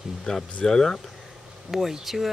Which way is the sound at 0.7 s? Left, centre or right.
Centre.